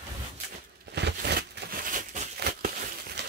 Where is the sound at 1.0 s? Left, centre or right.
Right.